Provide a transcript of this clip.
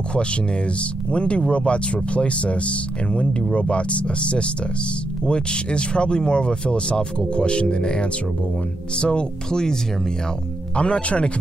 Question is, when do robots replace us and when do robots assist us? Which is probably more of a philosophical question than an answerable one. So please hear me out. I'm not trying to